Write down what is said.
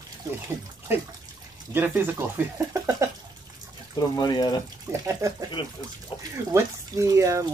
Get a physical. Throw money at him. Get a physical. What's the